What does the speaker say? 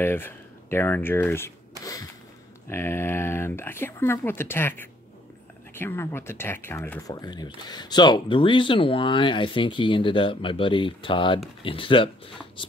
Derringers, and I can't remember what the tack counters were for. Anyways, so the reason why I think he ended up, my buddy Todd ended up